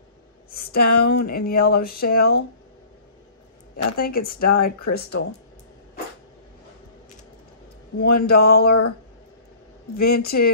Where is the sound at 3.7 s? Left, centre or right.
Left.